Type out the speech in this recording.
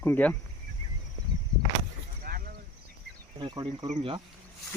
घ्या, रेकॉर्डिंग करून घ्या.